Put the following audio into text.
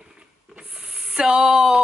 So.